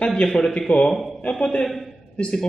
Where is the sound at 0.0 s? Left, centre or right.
Left.